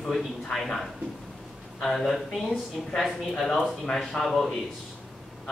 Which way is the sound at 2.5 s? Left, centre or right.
Centre.